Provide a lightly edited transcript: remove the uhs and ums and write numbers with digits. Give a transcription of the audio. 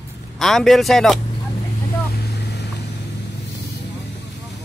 Ambil sendok.